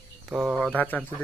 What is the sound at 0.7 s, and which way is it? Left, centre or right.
Speech, left.